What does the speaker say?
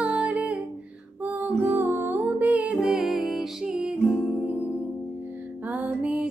ও গো বিদেশিনী, আমি।